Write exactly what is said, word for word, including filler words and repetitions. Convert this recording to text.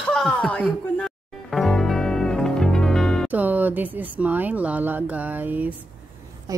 Ayoko na. So, this is my lala, guys. I